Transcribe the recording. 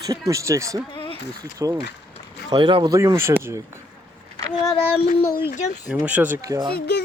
Süt mü içeceksin? Ne süt oğlum? Hayır abi, bu da yumuşacık. Ama ben bununla uyuyacağım. Yumuşacık ya. Siz.